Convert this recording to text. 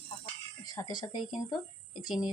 সাথে সাথেই কিন্তু চিনির।